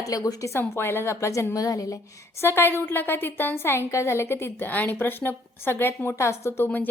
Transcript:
गोष्टी संपवायलाच आपला जन्म झालेला आहे. सकाळी उठला का तिथं आणि सायंकाळ झालं का तिथं. आणि प्रश्न सगळ्यात मोठा असतो तो म्हणजे.